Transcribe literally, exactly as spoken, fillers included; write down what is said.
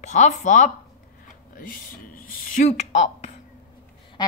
Puff up, sh- shoot up.